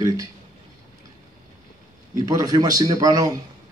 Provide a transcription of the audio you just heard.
Κρήτη. Οι υπότροφοί μας είναι πάνω.